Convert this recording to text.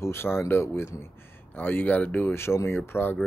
Who signed up with me. All you got to do is show me your progress.